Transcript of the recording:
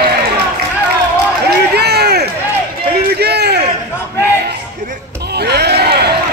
Hit it again! Hit it again! Hit it. Yeah!